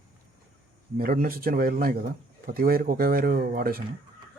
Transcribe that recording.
మెరడ్ నుంచి వచ్చిన వైర్లు ఉన్నాయి కదా, ప్రతి వైర్కి ఒకే వైరు వాడేసాను.